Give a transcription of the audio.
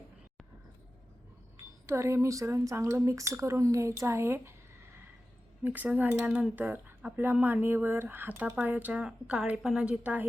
तर हे मिश्रण चांगलं मिक्स करून घ्यायचं आहे. मिक्स झाल्यानंतर आपल्या मानेवर, हातापायाच्या काळेपणा जिथं आहे.